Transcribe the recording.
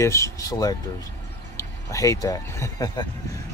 Selectors. I hate that.